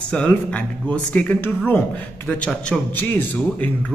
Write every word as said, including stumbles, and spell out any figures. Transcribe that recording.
And it was taken to Rome, to the Church of Gesù in Rome.